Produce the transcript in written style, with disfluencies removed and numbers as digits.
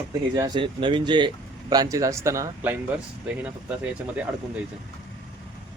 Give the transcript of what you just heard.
फक्त हे जे असे नवीन जे ब्रांचेस असतात ना क्लाइंबर्स, तर हे ना फक्त असं याच्यामध्ये अडकून द्यायचं.